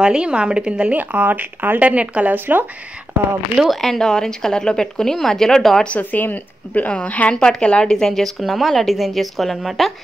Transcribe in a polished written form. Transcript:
మామిడి పిందెల్ని ఆల్టర్నేట్ కలర్స్లో blue and orange కలర్లో పెట్టుకుని మధ్యలో dots same hand పార్ట్కి ఎలా డిజైన్ చేసుకున్నామో అలా డిజైన్ చేసుకోవాలన్నమాట.